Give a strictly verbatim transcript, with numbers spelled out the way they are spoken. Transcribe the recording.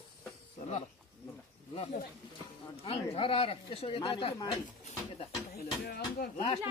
ल ल झर आएर यसो यता यता यता। लास्ट।